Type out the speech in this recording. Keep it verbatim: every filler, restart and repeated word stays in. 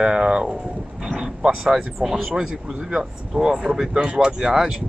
E passar as informações. Inclusive, estou aproveitando a viagem.